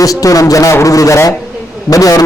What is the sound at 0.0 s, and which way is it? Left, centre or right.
A man's voice, left.